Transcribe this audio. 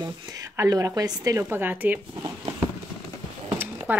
Allora, queste le ho pagate.